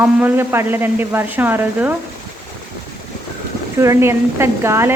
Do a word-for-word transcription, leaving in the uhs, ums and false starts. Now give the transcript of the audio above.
మామూలుగా పడలేదండి వర్షం ఆ రోజు. చూడండి ఎంత గాలి.